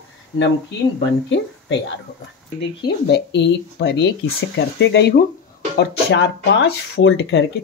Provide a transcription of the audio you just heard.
नमकीन बन के तैयार होगा। देखिए मैं एक पर एक इसे करते गई हूँ और 4-5 फोल्ड करके।